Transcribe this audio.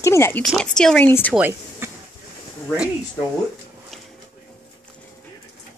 Give me that. You can't steal Rainey's toy. Rainey stole it.